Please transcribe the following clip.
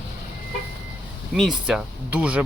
Місця дуже.